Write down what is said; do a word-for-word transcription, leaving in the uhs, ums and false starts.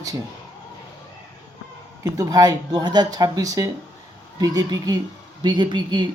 কিন্তু ভাই, দু হাজার ছাব্বিশে বিজেপি কি বিজেপি কি?